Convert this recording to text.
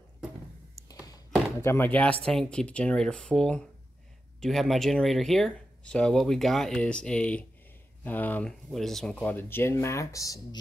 I got my gas tank, keep the generator full. Do have my generator here. So what we got is a, what is this one called? A GenMax